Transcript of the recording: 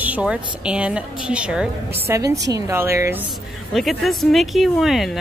Shorts and t-shirt, $17. Look at this Mickey one.